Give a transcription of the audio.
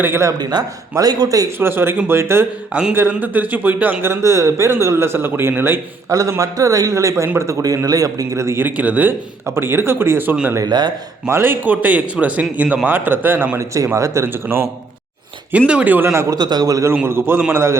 கிடைக்கல அப்படின்னா மலைக்கோட்டை எக்ஸ்பிரஸ் வரைக்கும் போயிட்டு அங்கேருந்து திருச்சி போயிட்டு அங்கேருந்து பேருந்துகளில் செல்லக்கூடிய நிலை அல்லது மற்ற ரயில்களை பயன்படுத்தக்கூடிய நிலை அப்படிங்கிறது இருக்கிறது. அப்படி இருக்கக்கூடிய சூழ்நிலையில் மலைக்கோட்டை எக்ஸ்பிரஸின் இந்த மாற்றத்தை நம்ம நிச்சயமாக தெரிஞ்சுக்கணும். இந்த வீடியோவில் நான் கொடுத்த தகவல்கள் உங்களுக்கு போதுமானதாக.